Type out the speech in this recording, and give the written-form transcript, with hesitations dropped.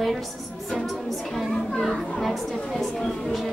Later symptoms can be neck stiffness, confusion,